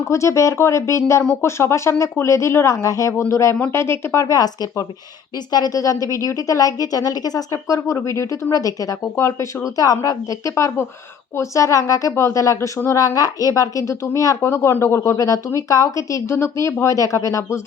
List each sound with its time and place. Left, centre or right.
0.0 s a woman's voice: left
7.5 s speech: left
9.7 s a woman's voice: left
10.5 s speech: left
11.3 s speech: left
14.4 s speech: left
15.5 s speech: left